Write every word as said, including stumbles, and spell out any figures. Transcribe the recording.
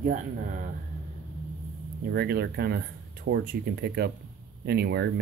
Gotten uh, your regular kind of torch you can pick up anywhere.